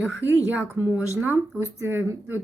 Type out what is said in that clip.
Шляхи, як можна ось.